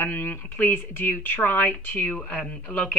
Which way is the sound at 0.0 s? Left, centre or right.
Left.